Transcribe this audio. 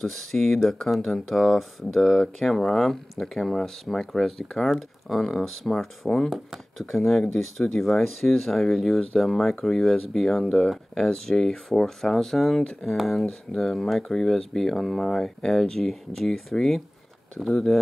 To see the content of the camera's microSD card on a smartphone. To connect these two devices, I will use the micro USB on the SJ4000 and the micro USB on my LG G3. To do that,